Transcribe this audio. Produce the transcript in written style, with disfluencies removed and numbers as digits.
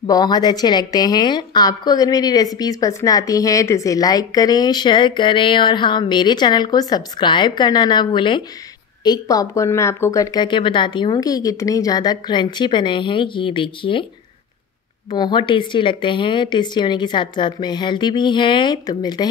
बहुत अच्छे लगते हैं। आपको अगर मेरी रेसिपीज़ पसंद आती हैं तो इसे लाइक करें, शेयर करें और हाँ, मेरे चैनल को सब्सक्राइब करना ना भूलें। एक पॉपकॉर्न मैं आपको कट करके बताती हूँ कि कितने ज़्यादा क्रंची बने हैं। ये देखिए, बहुत टेस्टी लगते हैं। टेस्टी होने के साथ साथ में हेल्दी भी हैं। तो मिलते हैं।